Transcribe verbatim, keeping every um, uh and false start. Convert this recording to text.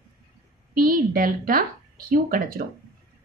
B delta Q கிடச்சிரும்.